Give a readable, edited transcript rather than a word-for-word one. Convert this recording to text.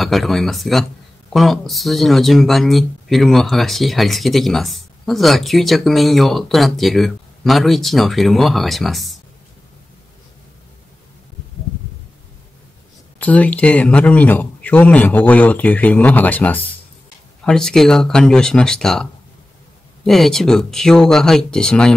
わかると思いますが、この数字の順番にフィルムを剥がし貼り付けていきます。まずは吸着面用となっている丸1のフィルムを剥がします。続いて丸2の表面保護用というフィルムを剥がします。貼り付けが完了しました。やや一部気泡が入ってしまい